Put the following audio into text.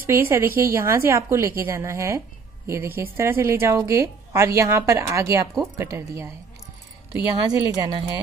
Space है देखिए, यहाँ से आपको लेके जाना है, ये देखिए इस तरह से ले जाओगे और यहाँ पर आगे आपको कटर दिया है, तो यहाँ से ले जाना है।